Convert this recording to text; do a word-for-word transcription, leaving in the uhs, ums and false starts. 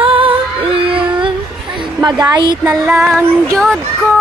You. Magahit na lang jud ko.